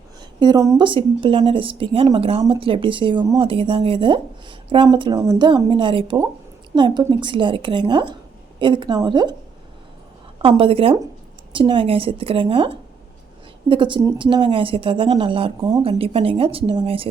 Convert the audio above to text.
இது ரொம்ப சிம்பிளான ரெசிபிங்க. நம்ம கிராமத்தில் எப்படி செய்வோமோ அதே தாங்க இது. கிராமத்தில் வந்து அம்மியில் அரைப்போம். நான் இப்போ மிக்சியில் அரைக்கிறேங்க. இதுக்கு நான் ஒரு 50 கிராம் சின்ன வெங்காயம் சேர்த்துக்கிறேங்க. இதுக்கு சின்ன வெங்காயம் சேர்த்தா தாங்க நல்லாயிருக்கும். கண்டிப்பாக நீங்கள் சின்ன வெங்காயம்.